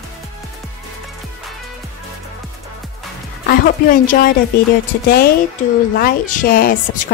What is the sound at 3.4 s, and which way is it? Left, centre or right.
A woman's voice, left.